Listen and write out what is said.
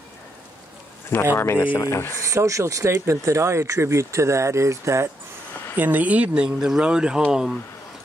Not harming the social statement that I attribute to that is that in the evening, the road home